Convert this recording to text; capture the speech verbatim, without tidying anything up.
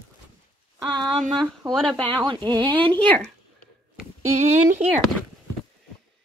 Um, what about in here? In here.